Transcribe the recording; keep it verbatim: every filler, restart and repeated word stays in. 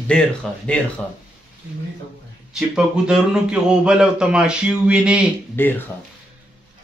ډېر ښه، ډېر ښه. چې په ګودرونو کې غوبل او تماشې ووینې. ډېر ښه.